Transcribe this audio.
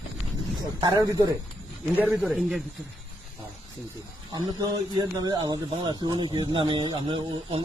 তারের ভিতরে, ইন্ডিয়ার ভিতরে। ইন্ডিয়ার ভিতরে। হ্যাঁ, চিনছি। আমরা তো ইয়ের নামে, আমাদের বাংলাদেশে অনেকের নামে আমরা।